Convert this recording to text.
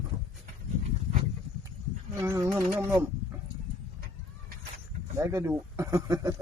นุ่มนุ่มนุ่ม ได้กระดูก